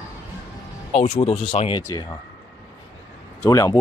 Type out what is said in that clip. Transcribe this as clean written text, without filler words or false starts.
到处都是商业街啊，走两步。